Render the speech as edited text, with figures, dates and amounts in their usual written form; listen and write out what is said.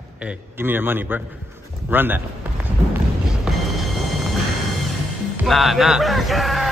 Hey, give me your money, bro. Run that. Nah.